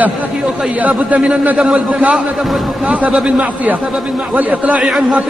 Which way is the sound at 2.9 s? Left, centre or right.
Right.